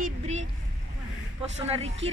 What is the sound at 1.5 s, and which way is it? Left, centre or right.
Speech, centre.